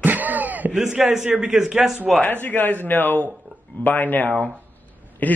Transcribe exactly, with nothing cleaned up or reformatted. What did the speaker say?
This guy's here because guess what? As you guys know by now, it